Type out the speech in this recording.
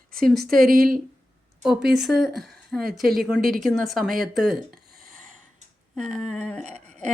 സിംസ്തേരിയിൽ office ചൊല്ലിക്കൊണ്ടിരിക്കുന്ന സമയത്ത്.